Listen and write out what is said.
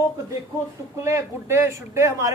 देखो, तुकले गुड्डे शुड्डे हमारे।